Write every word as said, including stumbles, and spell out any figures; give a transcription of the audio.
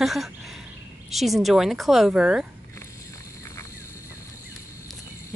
She's enjoying the clover.